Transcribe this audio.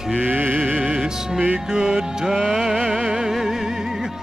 Kiss me good day.